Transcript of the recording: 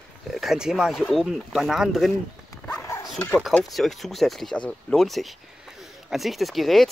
Kein Thema, hier oben Bananen drin. Super, kauft sie euch zusätzlich, also lohnt sich. An sich das Gerät.